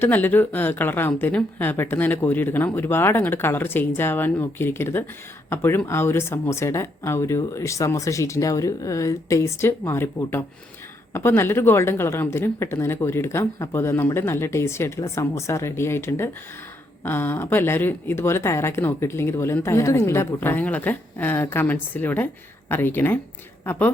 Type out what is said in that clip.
നല്ലൊരു കളറാകുമ്പോഴത്തേനും പെട്ടെന്ന് തന്നെ കോരിയെടുക്കണം. ഒരുപാട് അങ്ങോട്ട് കളർ ചേഞ്ച് ആവാൻ നോക്കിയിരിക്കരുത്. അപ്പോഴും ആ ഒരു സമോസയുടെ ആ ഒരു സമോസ ഷീറ്റിന്റെ ആ ഒരു ടേസ്റ്റ് മാറിപ്പോട്ടോ. അപ്പോൾ നല്ലൊരു ഗോൾഡൻ കളറാകുമ്പോഴത്തേനും പെട്ടെന്ന് തന്നെ കോരിയെടുക്കാം. അപ്പോൾ അത് നമ്മുടെ നല്ല ടേസ്റ്റി ആയിട്ടുള്ള സമോസ റെഡി ആയിട്ടുണ്ട്. അപ്പോൾ എല്ലാവരും ഇതുപോലെ തയ്യാറാക്കി നോക്കിയിട്ടില്ലെങ്കിൽ ഇതുപോലെ ഒന്ന് തയ്യാറാക്കി നിങ്ങളുടെ അഭിപ്രായങ്ങളൊക്കെ കമൻസിലൂടെ അറിയിക്കണേ. അപ്പോൾ.